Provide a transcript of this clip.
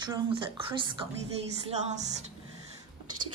Strong that Chris got me these last, what did he